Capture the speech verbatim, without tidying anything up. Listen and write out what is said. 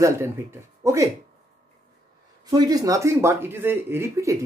Resultant vector. Okay. So it is nothing but it is a repetitive.